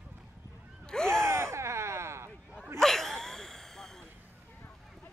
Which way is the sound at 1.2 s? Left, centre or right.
Right.